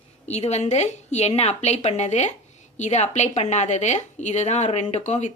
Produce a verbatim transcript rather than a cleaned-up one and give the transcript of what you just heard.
இது வந்து எண்ணெய் அப்ளை பண்ணது, இது அப்ளை பண்ணாதது. இதுதான் ரெண்டுக்கும்.